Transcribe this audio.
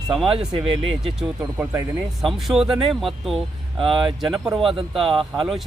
ಸಮಾಜ ಸೇವೆಯಲ್ಲಿ ಹೆಚ್ಚೆಚ್ಚು ತೊಡ್ಕೊಳ್ತಾ ಇದ್ದೀನಿ. ಸಂಶೋಧನೆ ಮತ್ತು ಜನಪರವಾದಂಥ ಆಲೋಚನೆ.